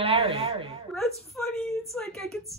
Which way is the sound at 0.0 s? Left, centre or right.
Right.